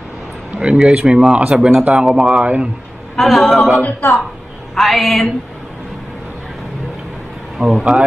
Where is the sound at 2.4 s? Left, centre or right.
Right.